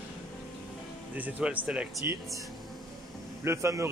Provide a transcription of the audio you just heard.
Des étoiles stalactites, le fameux